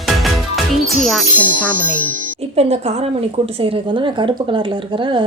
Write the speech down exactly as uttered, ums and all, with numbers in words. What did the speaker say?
E T Action Family. இப்போ இந்த காராமணி கூட்டு செய்கிறதுக்கு வந்து நான் கருப்பு கலரில் இருக்கிற.